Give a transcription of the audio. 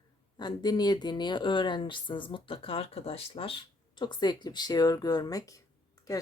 Yani deneye deneye öğrenirsiniz mutlaka arkadaşlar. Çok zevkli bir şey örgü örmek.